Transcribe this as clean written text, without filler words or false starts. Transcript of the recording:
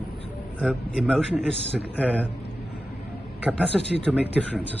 Emotion is the capacity to make differences.